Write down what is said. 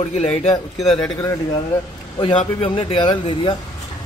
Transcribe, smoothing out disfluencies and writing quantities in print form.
की लाइट है, उसके साथ रेड कलर का DRL है और यहाँ पे भी हमने DRL दे दिया।